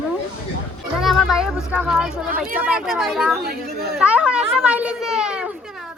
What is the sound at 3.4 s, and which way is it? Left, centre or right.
Speech, right.